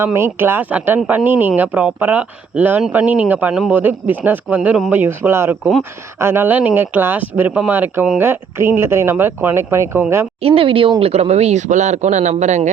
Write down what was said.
எல்லாமே class attend பண்ணி நீங்கள் ப்ராப்பராக லேர்ன் பண்ணி நீங்கள் பண்ணும்போது பிஸ்னஸ்க்கு வந்து ரொம்ப யூஸ்ஃபுல்லாக இருக்கும். அதனால் நீங்கள் கிளாஸ் விருப்பமாக இருக்கவங்க ஸ்க்ரீனில் தெரிய நம்பரை கான்டாக்ட் பண்ணிக்கோங்க. இந்த வீடியோ உங்களுக்கு ரொம்பவே யூஸ்ஃபுல்லாக இருக்கும் நான் நம்புகிறேங்க.